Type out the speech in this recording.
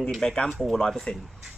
ดินใบก้ามปู100%